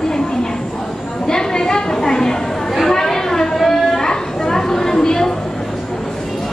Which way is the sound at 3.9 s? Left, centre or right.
Centre.